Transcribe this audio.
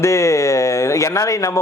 என்னாலே நம்ப.